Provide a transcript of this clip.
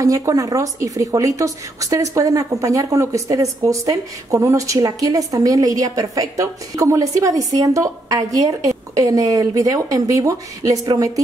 Con arroz y frijolitos. Ustedes pueden acompañar con lo que ustedes gusten, con unos chilaquiles también le iría perfecto. Como les iba diciendo ayer en el video en vivo, les prometí.